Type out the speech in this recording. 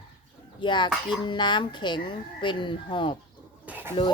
อยากกินน้ำแข็งเป็นหอบเลย